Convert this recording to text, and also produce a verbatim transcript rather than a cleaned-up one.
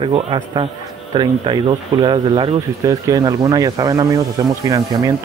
Hasta treinta y dos pulgadas de largo. Si ustedes quieren alguna, ya saben, amigos, hacemos financiamiento.